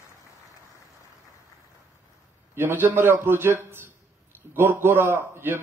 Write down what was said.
የመጀመሪያው ፕሮጀክት ጎርጎራ።